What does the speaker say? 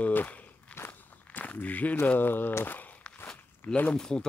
J'ai la lampe frontale.